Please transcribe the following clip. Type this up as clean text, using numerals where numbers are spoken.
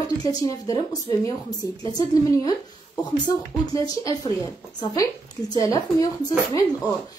31000 درهم و750، 3 المليون و35 الف ريال، صافي، 3175 الاورو.